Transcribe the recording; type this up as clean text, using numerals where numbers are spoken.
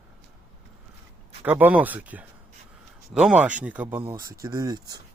Кабаносики. Домашні кабаносики, дивіться.